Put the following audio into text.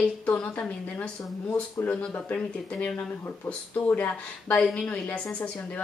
El tono también de nuestros músculos, nos va a permitir tener una mejor postura, va a disminuir la sensación de